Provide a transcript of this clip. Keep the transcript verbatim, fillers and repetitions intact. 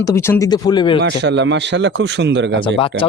তো পিছন দিক দিয়ে ফুলে বেরোচ্ছে। মাশাআল্লাহ মাশাআল্লাহ, খুব সুন্দর গাভী। আচ্ছা, বাচ্চা।